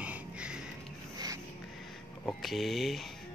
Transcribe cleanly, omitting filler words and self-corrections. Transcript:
Oke.